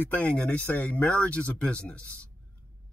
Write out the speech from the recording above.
Thing, and they say marriage is a business.